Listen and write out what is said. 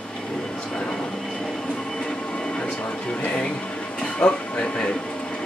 It's hard to hang. Oh, wait, wait.